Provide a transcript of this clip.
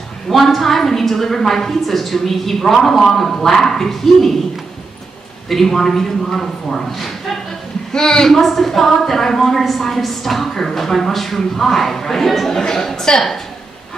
One time when he delivered my pizzas to me, he brought along a black bikini that he wanted me to model for him. He must have thought that I wanted a side of stalker with my mushroom pie, right?